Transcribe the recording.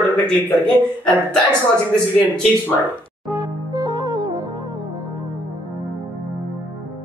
Button पे click करके। And thanks for watching this video and keep smiling.